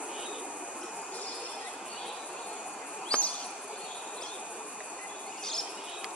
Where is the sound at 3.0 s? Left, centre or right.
Left.